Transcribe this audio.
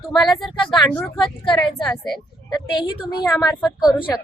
तुम्हाला जर का गांडूळ खत करायचं असेल तर तेही तुम्ही ह्यामार्फत करू शकता.